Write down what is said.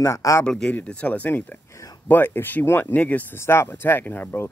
Not obligated to tell us anything. But if she want niggas to stop attacking her, bro,